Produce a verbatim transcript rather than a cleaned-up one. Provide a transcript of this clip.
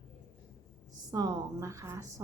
สองนะคะ